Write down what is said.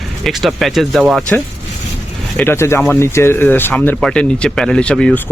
Extra patches দেওয়া আছে। এটা হচ্ছে জামার নিচে সামনের পার্টের নিচে প্যানেল হিসাবে ইউজ।